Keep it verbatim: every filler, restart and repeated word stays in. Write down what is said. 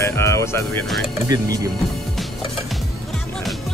Uh, what size are we getting, right? I'm getting medium.